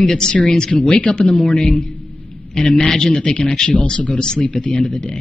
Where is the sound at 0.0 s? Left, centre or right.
Left.